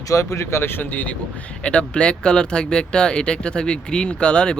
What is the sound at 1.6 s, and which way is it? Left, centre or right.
Speech, left.